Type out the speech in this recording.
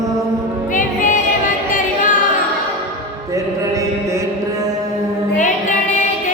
வெவ்வேறு வந்தறிவான். தேற்றனே தேற்ற. தேற்றனே.